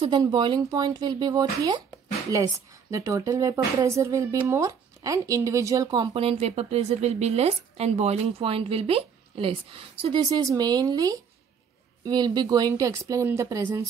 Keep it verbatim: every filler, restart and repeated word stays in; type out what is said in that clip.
So then boiling point will be what here? Less. The total vapor pressure will be more and individual component vapor pressure will be less and boiling point will be less. So this is mainly we will be going to explain in the presence.